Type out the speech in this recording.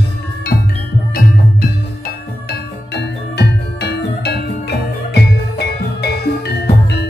(no speech)